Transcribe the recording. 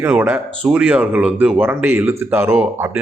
கூட சூர்யா அவர்கள் வந்து உரண்டையை இழுத்துட்டாரோ அப்படின்னு.